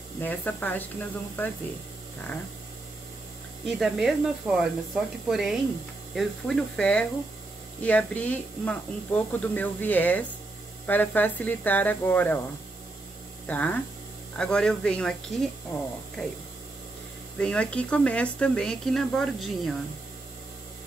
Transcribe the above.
Nessa parte que nós vamos fazer, tá? E da mesma forma, só que porém, eu fui no ferro e abri um pouco do meu viés para facilitar agora, ó, tá? Agora, eu venho aqui, ó, caiu. Venho aqui e começo também aqui na bordinha, ó.